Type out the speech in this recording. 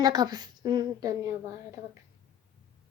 De kapısı dönüyor bu arada bakın.